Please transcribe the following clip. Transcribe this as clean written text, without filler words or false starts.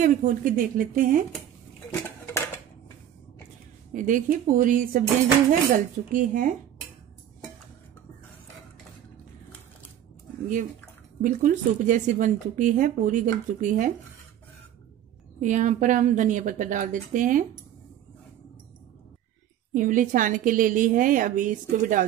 अभी खोल के देख लेते हैं। ये देखिए पूरी सब्जियां जो है गल चुकी है। ये बिल्कुल सूप जैसी बन चुकी है, पूरी गल चुकी है। यहाँ पर हम धनिया पत्ता डाल देते हैं। इमली छान के ले ली है, अभी इसको भी डाल।